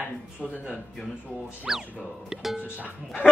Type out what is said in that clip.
说真的，有人说西澳是个同志沙漠。